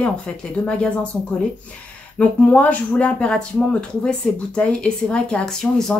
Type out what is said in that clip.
En fait, les deux magasins sont collés. Donc moi, je voulais impérativement me trouver ces bouteilles et c'est vrai qu'à Action, ils en